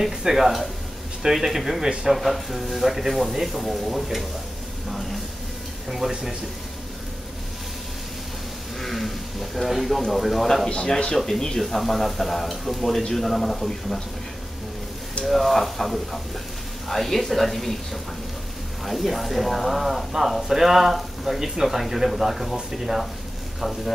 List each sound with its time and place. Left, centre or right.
0.2 s speech: centre
4.8 s a sound: centre
5.9 s speech: centre
8.7 s speech: centre
11.2 s speech: centre
11.6 s speech: centre
15.2 s speech: centre
18.9 s speech: centre